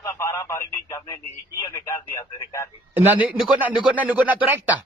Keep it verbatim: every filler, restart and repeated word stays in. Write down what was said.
Barabara ni jameni, hiyo ni kazi ya serikali. Na ni- niko na niko na niko na trekta.